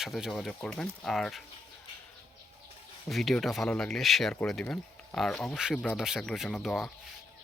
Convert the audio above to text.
সাথে যোগাযোগ করবেন। আর ভিডিওটা ভালো লাগলে শেয়ার করে দিবেন। আর অবশ্যই ব্রাদার্স এগ্রোর জন্য দোয়া।